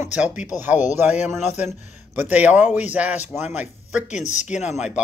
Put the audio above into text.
Tell people how old I am or nothing, but they always ask why my freaking skin on my body.